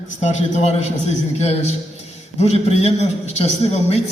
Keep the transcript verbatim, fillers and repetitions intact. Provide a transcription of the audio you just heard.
Старший товариш Василь Зінкевич. Дуже приємно, щаслива мить.